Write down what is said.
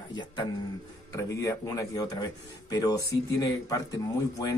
Ya están repetidas una que otra vez, pero sí tiene partes muy buenas.